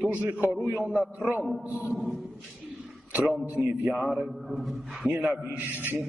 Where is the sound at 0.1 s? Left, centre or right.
Right.